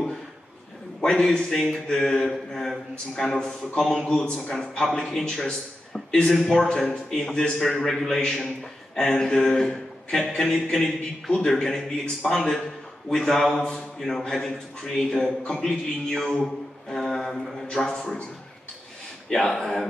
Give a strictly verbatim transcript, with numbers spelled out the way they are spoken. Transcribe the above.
Why do you think the uh, some kind of common good, some kind of public interest is important in this very regulation, and uh, can, can it can it be put there, can it be expanded without you know having to create a completely new um, draft, for example? Yeah. Um,